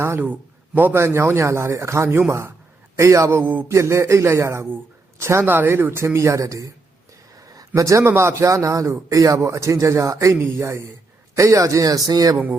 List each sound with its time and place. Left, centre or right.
0.2 s a man's voice: right
0.9 s a man's voice: right
5.5 s a man's voice: right
6.1 s a man's voice: right
7.8 s a man's voice: right
8.0 s a man's voice: right